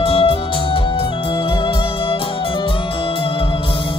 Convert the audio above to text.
(no speech)